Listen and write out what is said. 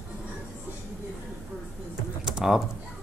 Up.